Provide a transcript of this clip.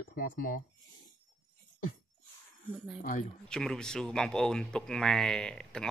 ថ្មថ្មអាយ ជំរាបសួរបងប្អូនពុកម៉ែទាំង។